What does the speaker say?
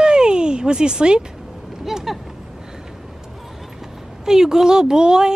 Hi! Was he asleep? Yeah. Are you good little boy?